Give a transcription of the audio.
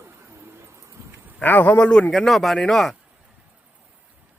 เอา เฮามาลุ้นกันเนาะบาดนี้เนาะ